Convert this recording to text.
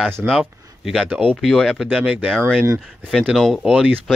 Fast enough. You got the opioid epidemic, the heroin, the fentanyl, all these places.